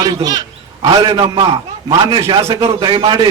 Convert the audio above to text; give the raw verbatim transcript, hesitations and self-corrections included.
ಮಾಡಿದ್ರು. ಆದ್ರೆ ನಮ್ಮ ಮಾನ್ಯ ಶಾಸಕರು ದಯಮಾಡಿ.